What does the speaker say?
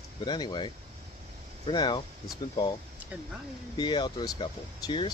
But anyway, for now, this has been Paul and Ryan, PA Outdoors Couple. Cheers.